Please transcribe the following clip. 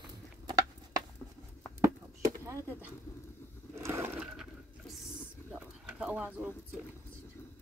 هذا ده. بسم الله. تا أوان زور بتصير.